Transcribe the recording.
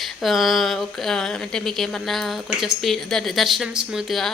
అంటే మీకు ఏమన్నా కొంచెం స్పీడ్ దర్శనం స్మూత్గా.